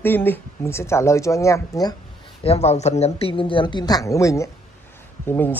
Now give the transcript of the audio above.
Tin đi, mình sẽ trả lời cho anh em nhé. Em vào phần nhắn tin thẳng cho mình ấy thì mình.